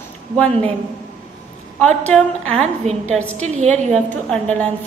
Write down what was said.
One name. Autumn and winter. Still here you have to underline.